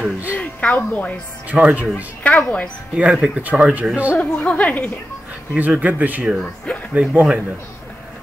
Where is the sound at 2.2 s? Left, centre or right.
Left.